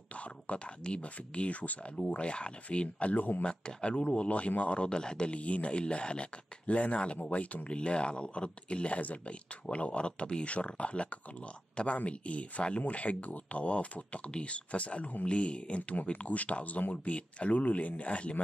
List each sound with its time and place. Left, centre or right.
0.1 s speech: left
6.7 s speech: left